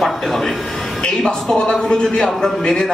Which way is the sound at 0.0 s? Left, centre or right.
Centre.